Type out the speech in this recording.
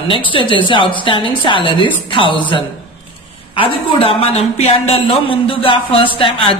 Next వచ్చేసి out standing salaries 1000. అది కూడా మనం P&L లో ముందుగా ఫస్ట్ టైం.